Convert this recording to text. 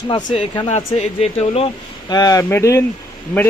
আছে, এখানে আছে। এই যে এটা হলো মেড ইন।